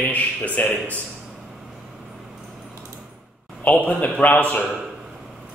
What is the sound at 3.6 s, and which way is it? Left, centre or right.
A man's voice, left.